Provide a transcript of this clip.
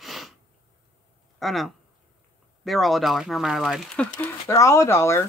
Oh no. They're all $1. Never mind, I lied. They're all $1.